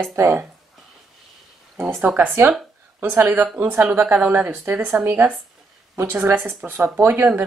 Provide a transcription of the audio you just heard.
En esta ocasión. Un saludo a cada una de ustedes, amigas. Muchas gracias por su apoyo. En